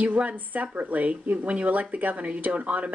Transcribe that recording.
You run separately. When you elect the governor, you don't automatically.